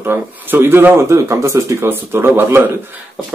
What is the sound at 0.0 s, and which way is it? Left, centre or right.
Speech, right.